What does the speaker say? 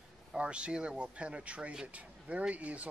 Our sealer will penetrate it very easily.